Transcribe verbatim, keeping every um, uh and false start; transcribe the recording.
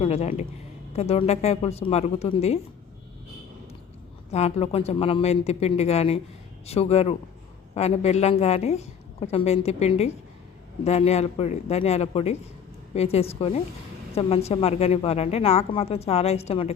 ఉండదండి. ఇంకా దొండకాయ పులుసు మరుగుతుంది. దాంట్లో కొంచెం మనం మెంతి పిండి కానీ, షుగరు కానీ, బెల్లం కానీ, కొంచెం మెంతి పిండి, ధనియాల పొడి ధనియాల పొడి వేసేసుకొని కొంచెం మంచిగా మరగనివ్వాలండి. నాకు మాత్రం చాలా ఇష్టం అండి.